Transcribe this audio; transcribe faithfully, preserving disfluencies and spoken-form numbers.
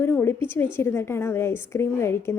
ഒളിപ്പിച്ച് വെച്ചിരുന്നിട്ടാണ് അവർ ഐസ്ക്രീം കഴിക്കുന്നത്.